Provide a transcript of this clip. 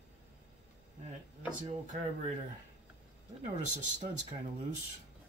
Alright, that's the old carburetor. I noticed the stud's kind of loose.